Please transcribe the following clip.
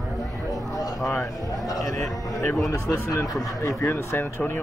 All right, and everyone that's listening from, if you're in the San Antonio